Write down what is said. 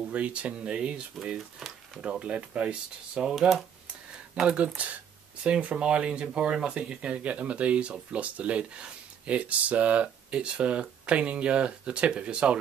Retin these with good old lead-based solder. Another good thing from Eileen's Emporium, I think you can get them at these. I've lost the lid. It's for cleaning the tip of your soldering.